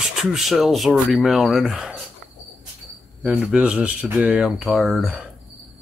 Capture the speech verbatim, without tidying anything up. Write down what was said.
Two cells already mounted. End of business today. I'm tired.